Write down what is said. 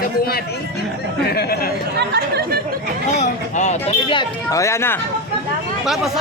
Sa bungad. Oh, Tony Vlog. Oh, yan na. Papa.